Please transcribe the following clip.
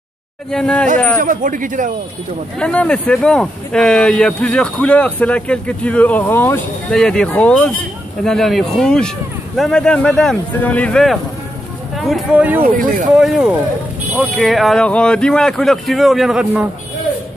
Il y en a, il y a... Photo खींच रहा है वो, खींचो मत। Non, non, mais c'est bon. Il y a plusieurs couleurs. C'est laquelle que tu veux? Orange. Là, il y a des roses. Là, il y a des rouges. Là, madame, madame, c'est dans les verts. Good for you, good for you. Ok, alors dis-moi la couleur que tu veux, on viendra demain.